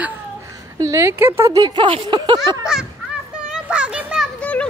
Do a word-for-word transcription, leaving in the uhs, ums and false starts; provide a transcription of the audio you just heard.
लेके तो दिखा दो। आप दोनों भागे, मैं आप दोनों।